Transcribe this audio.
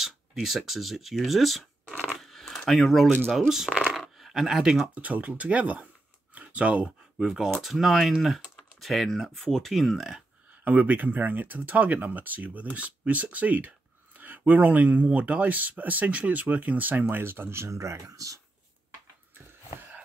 D6s it uses, and you're rolling those and adding up the total together. So we've got 9, 10, 14 there, and we'll be comparing it to the target number to see whether we succeed. We're rolling more dice, but essentially it's working the same way as Dungeons & Dragons.